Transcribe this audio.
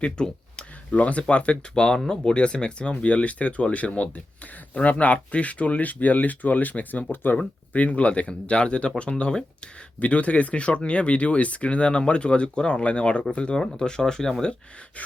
52, long আছে perfect 52, body আছে maximum 42 থেকে 44-এর মধ্যে। তার মানে আপনি 38, 40, 42, 44 ম্যাক্সিমাম পড়তে পারবেন। প্রিন্টগুলো দেখেন, যার যেটা পছন্দ হবে ভিডিও থেকে স্ক্রিনশট নিয়ে ভিডিও স্ক্রিনে দেওয়া নাম্বারে যোগাযোগ করে অনলাইনে অর্ডার করে ফেলতে পারবেন, অথবা সরাসরি আমাদের।